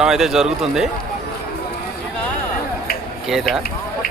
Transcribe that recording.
అయితే జరుగుతుంది. గేదె.